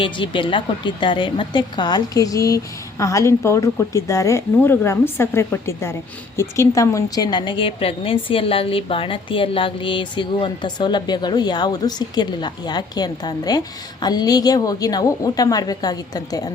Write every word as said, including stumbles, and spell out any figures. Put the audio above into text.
K G ಬೆಲ್ಲ ಕೊಟ್ಟಿದ್ದಾರೆ ಮತ್ತು ಕಾಲು ಕೆ ಜಿ ಹಾಲಿನ ಪೌಡ್ರು ಕೊಟ್ಟಿದ್ದಾರೆ, ನೂರು ಗ್ರಾಮ್ ಸಕ್ಕರೆ ಕೊಟ್ಟಿದ್ದಾರೆ. ಇದಕ್ಕಿಂತ ಮುಂಚೆ ನನಗೆ ಪ್ರೆಗ್ನೆನ್ಸಿಯಲ್ಲಾಗಲಿ ಬಾಣತಿಯಲ್ಲಾಗಲಿ ಸಿಗುವಂಥ ಸೌಲಭ್ಯಗಳು ಯಾವುದು ಸಿಕ್ಕಿರಲಿಲ್ಲ. ಯಾಕೆ ಅಂತ ಅಂದರೆ ಅಲ್ಲಿಗೆ ಹೋಗಿ ನಾವು ಊಟ ಮಾಡಬೇಕಾಗಿತ್ತಂತೆ.